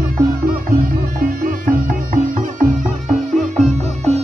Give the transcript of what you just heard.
(no speech)